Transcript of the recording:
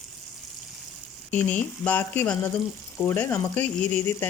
ഇനി ബാക്കി വന്നതും കൂടെ നമുക്ക് ഈ രീതിയിൽ.